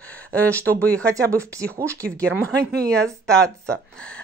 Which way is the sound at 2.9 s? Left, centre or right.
Centre.